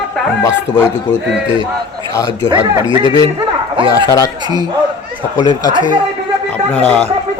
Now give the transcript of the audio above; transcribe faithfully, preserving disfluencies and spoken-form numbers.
এবং বাস্তবায়িত করে তুলতে সাহায্যের হাত বাড়িয়ে দেবেন, এই আশা রাখছি সকলের কাছে। আপনারা।